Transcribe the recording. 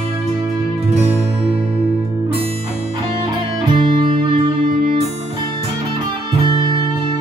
(no speech)